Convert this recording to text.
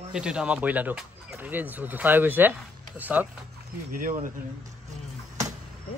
এইটো আমাৰ ব্ৰইলাৰটো জোখা হৈ গৈছে, চাওক। ভিডিঅ' বনাইছে।